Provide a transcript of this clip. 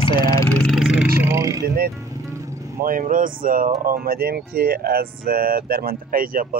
عزیز، قسمی که شما می‌بینید ما امروز آمدیم که در منطقه جبار.